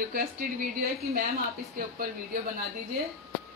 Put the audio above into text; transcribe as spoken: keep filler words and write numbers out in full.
Requested video है कि ma'am आप इसके ऊपर वीडियो बना दीजिए।